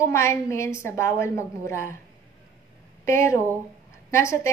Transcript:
Commandments na bawal magmura. Pero, nasa